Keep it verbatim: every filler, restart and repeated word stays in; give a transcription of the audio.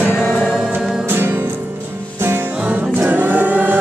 Under.